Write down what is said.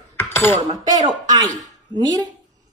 formas. Pero hay, mire.